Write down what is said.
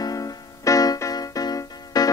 (no speech)